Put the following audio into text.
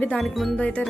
దానికి ముందు అయితే.